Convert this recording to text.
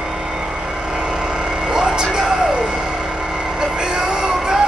What you know? If you